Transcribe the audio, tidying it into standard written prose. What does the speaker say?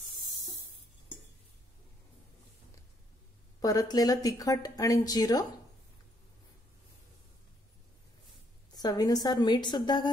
परतलेलं तिखट आणि जिरं, चवीनुसार मीठ सुद्धा.